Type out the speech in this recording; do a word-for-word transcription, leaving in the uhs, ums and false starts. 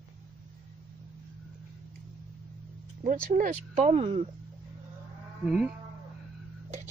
What's in its bum? Hmm?